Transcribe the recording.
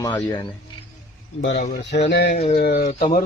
આવ્યા એને. બરાબર છે. અને તમારું?